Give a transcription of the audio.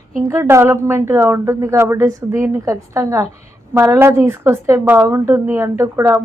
ఇంకా డెవలప్మెంట్గా ఉంటుంది కాబట్టి సుధీర్ని ఖచ్చితంగా మరలా తీసుకొస్తే బాగుంటుంది అంటూ కూడా.